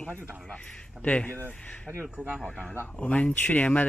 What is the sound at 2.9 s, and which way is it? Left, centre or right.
Speech, left.